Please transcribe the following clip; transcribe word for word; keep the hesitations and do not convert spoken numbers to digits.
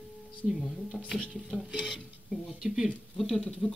Снимаю вот так со штифта. Вот, теперь вот этот выкручиваю.